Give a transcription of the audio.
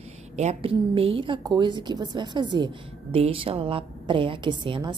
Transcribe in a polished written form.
É a primeira coisa que você vai fazer. Deixa ela lá pré-aquecendo.